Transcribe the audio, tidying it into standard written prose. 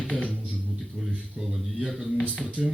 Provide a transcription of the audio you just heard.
Теж можуть бути кваліфіковані як адміністративні.